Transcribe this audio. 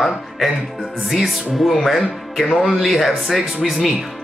And this woman can only have sex with me.